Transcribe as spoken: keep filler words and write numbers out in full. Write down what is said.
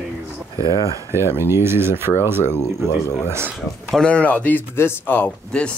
Yeah, yeah. I mean, Yeezys and Pharrell's are logoless. Oh no, no, no. These, this, oh, this.